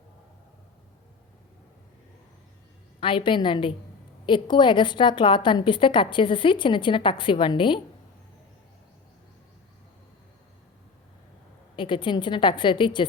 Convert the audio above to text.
అయిపోయిందండి. ఎక్కువ extra cloth అనిపిస్తే కట్ చేసేసి చిన్న చిన్న టక్స్ ఇవ్వండి. ఇక చిన్న చిన్న టక్స్ అయితే ఇచ్చేసి.